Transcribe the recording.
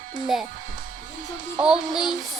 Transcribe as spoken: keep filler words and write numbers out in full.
L. Only.